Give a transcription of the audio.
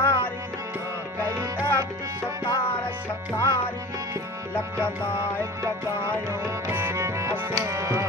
ڪئي عبد ستار ستاري، لک لائق ڳايون اسين.